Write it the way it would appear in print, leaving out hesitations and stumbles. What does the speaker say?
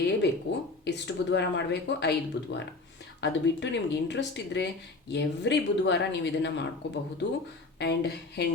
ಬೇಕು. ಎಷ್ಟು ಬುಧವಾರ ಮಾಡಬೇಕು? 5 ಬುಧವಾರ. ಅದು ಬಿಟ್ಟು ನಿಮ್ಗೆ ಇಂಟ್ರೆಸ್ಟ್ ಇದ್ದರೆ ಎವ್ರಿ ಬುಧವಾರ ನೀವು ಇದನ್ನು ಮಾಡ್ಕೋಬಹುದು. ಆ್ಯಂಡ್.